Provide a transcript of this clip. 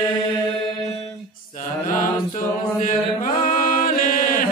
سلام ستونگ زیربا لے۔